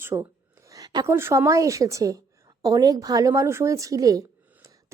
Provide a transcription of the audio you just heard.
এখন সময় এসেছে, অনেক ভালো মানুষ হয়েছিলে।